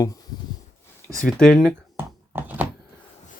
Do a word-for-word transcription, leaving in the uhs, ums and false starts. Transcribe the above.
Світильник.